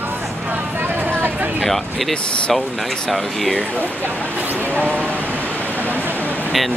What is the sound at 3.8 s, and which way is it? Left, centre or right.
Speech, right.